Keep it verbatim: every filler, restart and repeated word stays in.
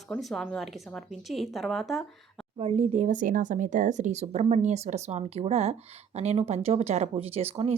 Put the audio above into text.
కొని స్వామివారికి సమర్పించి తర్వాత వల్లి దేవసేన సమేత శ్రీ సుబ్రహ్మణ్యేశ్వర స్వామికి కూడా నేను పంచోపచార పూజ చేసుకొని.